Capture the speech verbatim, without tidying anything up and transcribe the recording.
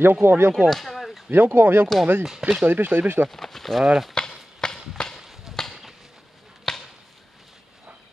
Viens en courant, viens en courant. Viens en courant, viens en courant, vas-y. Dépêche-toi, dépêche-toi, dépêche-toi. Voilà.